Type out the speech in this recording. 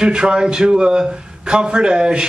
Trying to comfort Ash.